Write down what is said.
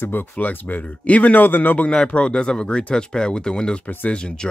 Book Flex better. Even though the Notebook 9 Pro does have a great touchpad with the Windows Precision.